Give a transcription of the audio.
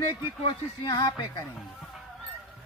की कोशिश यहाँ पे करेंगे।